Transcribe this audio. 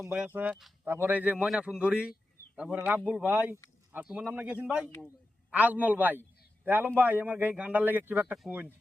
ভাই আছে, তারপরে এই যে ময়না সুন্দরী, তারপরে রাব্বুল ভাই, আর তোমার নাম না গেছেন ভাই? আজমল ভাই। তাই আলম ভাই, আমার গানটার লেগে কিবা একটা কোন।